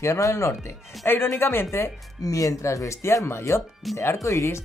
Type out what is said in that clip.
Infierno del Norte. E irónicamente, mientras vestía el maillot de arco iris.